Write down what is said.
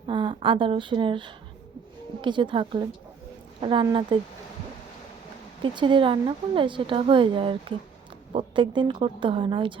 আদা রসুনের কিছু থাকলে রান্নাতে কিছু দিয়ে রান্না করলে সেটা হয়ে যায় আর কি। প্রত্যেক দিন করতে হয় না ওই।